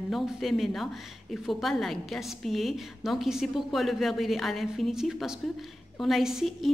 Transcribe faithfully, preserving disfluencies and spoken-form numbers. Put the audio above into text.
Nom féminin, il ne faut pas la gaspiller. Donc ici, pourquoi le verbe il est à l'infinitif? Parce que on a ici.